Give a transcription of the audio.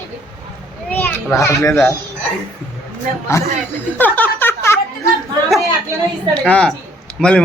రావట్లేదా? మళ్ళీ.